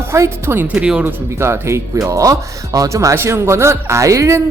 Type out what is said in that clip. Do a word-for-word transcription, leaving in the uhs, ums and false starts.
화이트톤 인테리어로 준비가 돼 있고요. 어, 좀 아쉬운 거는 아일랜드.